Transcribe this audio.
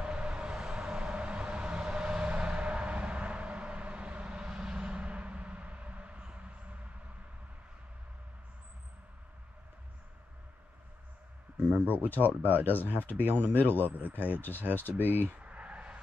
Remember what we talked about. It doesn't have to be on the middle of it, okay? It just has to be.